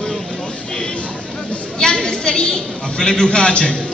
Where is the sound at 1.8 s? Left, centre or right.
Left.